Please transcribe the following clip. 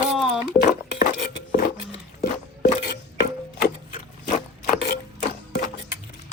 อม